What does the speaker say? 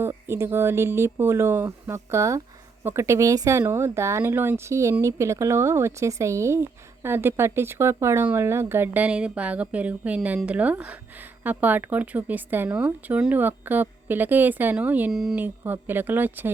ఇదిగో లిల్లీ పూలు మొక్క ఒకటి వేశాను, దానిలోంచి ఎన్ని పిలకలు వచ్చేసాయి. అది పట్టించుకోకపోవడం వల్ల గడ్డ అనేది బాగా పెరిగిపోయింది అందులో. ఆ పాటు కూడా చూపిస్తాను చూడండి. ఒక్క పిలక వేసాను, ఎన్ని పిలకలు వచ్చాయి.